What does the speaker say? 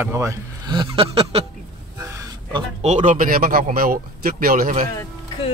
เข้าไป โอ้โดนเป็นไงบ้างครับของแม่โอ้จึกเดียวเลยใช่ไหม คือ